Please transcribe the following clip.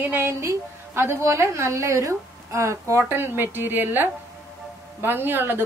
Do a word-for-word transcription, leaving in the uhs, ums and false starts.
Ninety. അതുപോലെ നല്ലൊരു cotton മെറ്റീരിയലില് ഭംഗിയുള്ള.